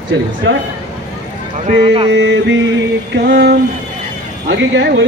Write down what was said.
चलिए start. Baby come, आगे क्या है?